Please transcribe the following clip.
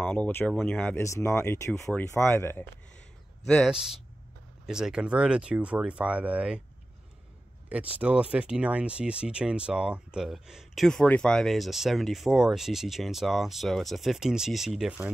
Model, whichever one you have, is not a 245A. This is a converted 245A. It's still a 59cc chainsaw. The 245A is a 74cc chainsaw, so it's a 15cc difference.